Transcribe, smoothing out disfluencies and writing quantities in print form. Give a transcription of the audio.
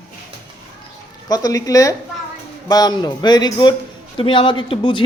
কত লিখলে? 52। Very good. তুমি আমাকে একটু বুঝিয়ে।